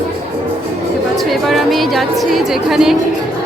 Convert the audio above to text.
দেখতে পাচ্ছ, এবার আমি যাচ্ছি যেখানে।